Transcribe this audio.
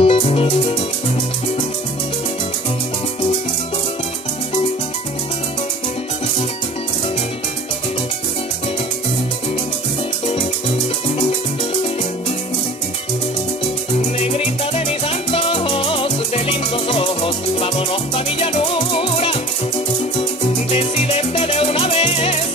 Negrita de mis antojos, de lindos ojos, vámonos pa' mi llanura. Decídete de una vez.